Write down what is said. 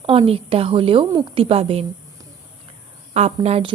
অনেকটা হলেও মুক্তি পাবেন। আপনার।